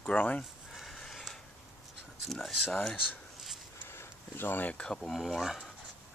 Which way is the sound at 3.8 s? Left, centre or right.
Left.